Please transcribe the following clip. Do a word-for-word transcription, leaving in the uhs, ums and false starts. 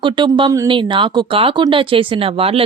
కుటుంబంని నాకు కాకుండా చేసిన వాళ్ళ.